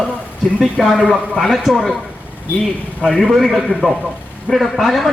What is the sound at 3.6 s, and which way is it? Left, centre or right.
Speech, right.